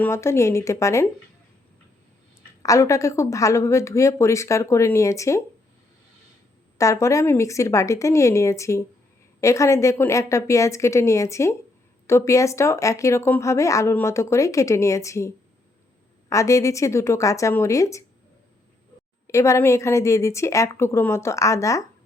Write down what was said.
মতো নিয়ে নিতে পারেন। আলুটাকে খুব ভালোভাবে ধুয়ে পরিষ্কার করে নিয়েছি। তারপরে আমি মিক্সির বাটিতে নিয়ে নিয়েছি। এখানে দেখুন একটা পেঁয়াজ কেটে নিয়েছি। তো পেঁয়াজটাও একই রকমভাবে আলুর মতো করেই কেটে নিয়েছি। আর দিয়ে দিচ্ছি দুটো কাঁচা মরিচ। এবার আমি এখানে দিয়ে দিচ্ছি এক টুকরো মতো আদা।